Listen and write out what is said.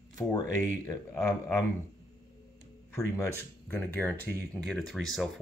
I'm pretty much going to guarantee you can get a 3 self